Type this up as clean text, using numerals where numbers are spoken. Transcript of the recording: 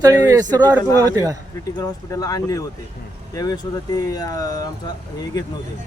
स्थळी सर्व आरोपी होते का? क्रिटिकल हॉस्पिटलला आणले होते, त्यावेळेस सुद्धा ते आमचा हे घेत नव्हते.